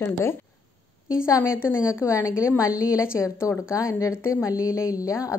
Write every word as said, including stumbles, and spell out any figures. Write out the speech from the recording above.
ഉണ്ട്. ഈ സമയത്ത് നിങ്ങൾക്ക് വേണമെങ്കിൽ മല്ലിയില ചേർത്ത് കൊടുക്കാം. എന്റെ അടുത്ത് മല്ലിയില ഇല്ല.